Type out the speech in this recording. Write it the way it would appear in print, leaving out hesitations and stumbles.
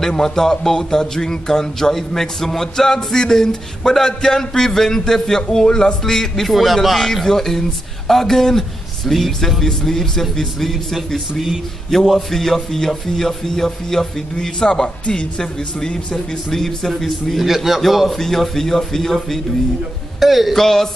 Dem a talk bout a drink and drive mek so much accident, but dat can prevent if yuh hold a sleep before yuh leave yuh ends. Again, sleep, seh fi sleep, seh fi sleep, seh fi sleep. Yuh haffi, haffi, haffi, haffi, haffi, haffi do it. Saba teach, seh fi sleep, seh fi sleep, seh fi sleep. You get me up now? Yuh haffi, haffi, haffi, haffi do it. Hey. 'Cause